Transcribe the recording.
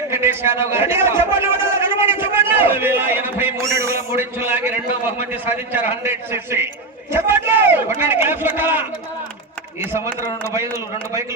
వెంకటేష్ యాదవ్ గారు గట్టిగా చప్పట్లు కొట్టాలి, కనబడి చప్పట్లు. 3083 అడుగుల 3 ఇంచులు లాగి రెండో బహుమతి సాధించారు. 100 cc. చప్పట్లు. కొట్టండి, క్లాప్స్ కొట్టాలా? ఈ సంవత్సరం రెండు బైకులు.